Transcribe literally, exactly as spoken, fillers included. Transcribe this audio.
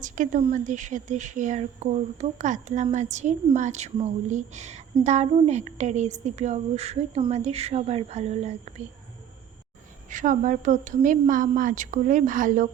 আজকে তোমাদের সাথে শেয়ার করব কাতলা মাছের মাছ মৌলি। দারুণ একটা রেসিপি, অবশ্যই তোমাদের সবার ভালো লাগবে। সবার প্রথমে মা মাছগুলোই ভালো।